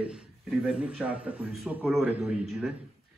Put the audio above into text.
Riverniciata con il suo colore d'origine.